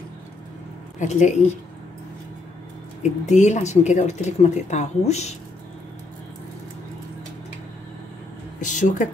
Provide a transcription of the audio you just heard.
هتلاقي الديل، عشان كده قلت لك ما تقطعهوش. الشوكة.